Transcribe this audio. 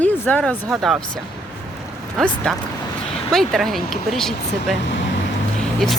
І зараз згадався. Ось так. Мої дорогенькі, бережіть себе. І все.